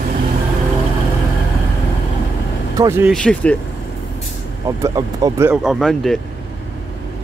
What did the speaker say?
Can't you shift it? I'll mend it.